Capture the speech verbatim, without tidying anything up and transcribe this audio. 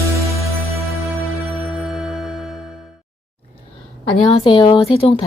안녕하세요. 세종.